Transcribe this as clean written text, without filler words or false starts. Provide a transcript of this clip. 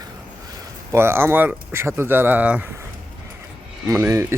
তো আমার সাথে যারা মানে।